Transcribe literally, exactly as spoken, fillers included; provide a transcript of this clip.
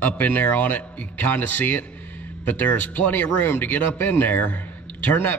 Up in there on it. You can kinda see it, but there's plenty of room to get up in there, turn that